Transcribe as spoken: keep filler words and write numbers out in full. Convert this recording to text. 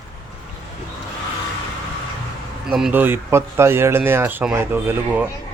ನಮ್ಮದು ಇಪ್ಪತ್ತ ಏಳನೇ ಆಶ್ರಮ ಇದು ವೆಲುಗು.